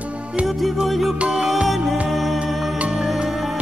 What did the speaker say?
Io ti voglio bene.